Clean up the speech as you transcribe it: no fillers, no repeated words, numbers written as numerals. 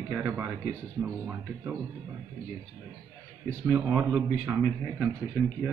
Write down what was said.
11-12 cases में वो wanted था, वो पकड़ा के जेल चला गया। इसमें और लोग भी शामिल हैं, कन्फेशन किया।